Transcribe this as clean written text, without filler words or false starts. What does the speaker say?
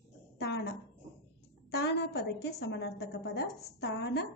ತಾಣ. ತಾಣ ಪದಕ್ಕೆ ಸಮಾನಾರ್ಥಕ ಪದ ಸ್ಥಾನ.